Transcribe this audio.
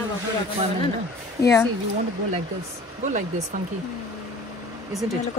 Yeah. See, you want to go like this. Go like this, funky. Isn't it?